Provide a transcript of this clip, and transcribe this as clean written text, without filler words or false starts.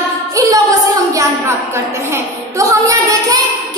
इन लोगों से हम ज्ञान प्राप्त करते हैं। तो हम यहाँ देखें।